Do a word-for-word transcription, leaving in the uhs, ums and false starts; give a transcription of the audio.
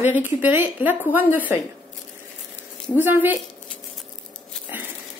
Je vais récupérer la couronne de feuilles. Vous enlevez.